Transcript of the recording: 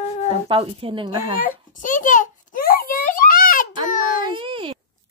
ต้องเป่าอีกเทื่อหนึ่งนะคะ อะไร